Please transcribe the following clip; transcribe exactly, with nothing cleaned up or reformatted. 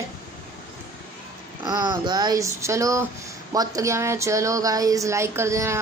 हाँ गाइस चलो बहुत थक गया मैं। चलो गाइस लाइक कर देना।